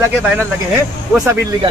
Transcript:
लगे बैनर लगे हैं वो सब इलीगल।